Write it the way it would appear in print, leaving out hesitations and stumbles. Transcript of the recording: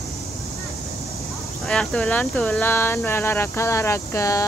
Wayah dolan-dolan, wayah olahraga-olahraga.